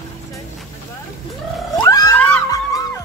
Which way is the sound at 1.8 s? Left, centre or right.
Centre.